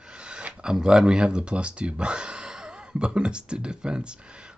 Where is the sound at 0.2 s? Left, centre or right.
Right.